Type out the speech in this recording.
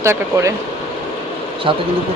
টাকা করে। সাথে কিন্তু।